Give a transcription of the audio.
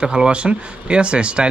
ভালোবাসেন, ঠিক আছে, স্টাইল।